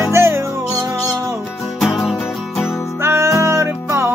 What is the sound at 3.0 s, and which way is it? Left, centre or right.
Music, right.